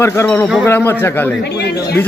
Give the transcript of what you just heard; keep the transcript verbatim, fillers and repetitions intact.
કરવાનો પ્રોગ્રામ જ છે ખાલી. બીજો.